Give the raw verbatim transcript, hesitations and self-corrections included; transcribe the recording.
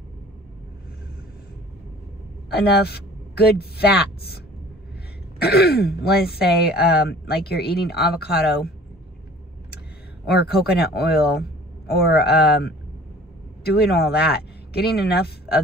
Enough good fats. Let's say, um, like you're eating avocado or coconut oil or, um, doing all that, getting enough of